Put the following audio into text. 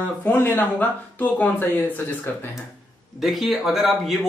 Phone लेना होगा तो कौन सा ये सजेस्ट करते हैं? देखिए, अगर आप ये